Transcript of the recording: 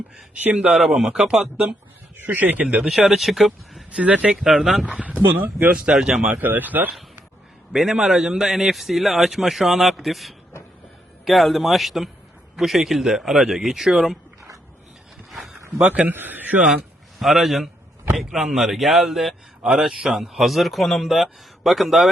Şimdi arabamı kapattım. Şu şekilde dışarı çıkıp size tekrardan bunu göstereceğim arkadaşlar. Benim aracımda NFC ile açma şu an aktif. Geldim, açtım. Bu şekilde araca geçiyorum. Bakın, şu an aracın ekranları geldi. Araç şu an hazır konumda. Bakın, daha